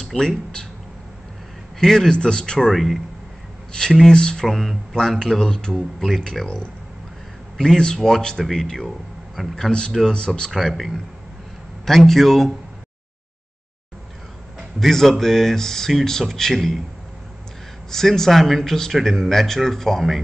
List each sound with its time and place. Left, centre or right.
0.0 s a sound: centre
1.8 s speech: centre
2.7 s speech: centre
3.7 s speech: centre
4.5 s speech: centre
6.4 s speech: centre
10.5 s speech: centre
14.8 s speech: centre
17.9 s speech: centre